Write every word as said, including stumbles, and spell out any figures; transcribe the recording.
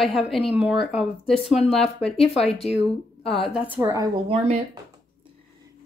I have any more of this one left, but if I do, uh, that's where I will warm it.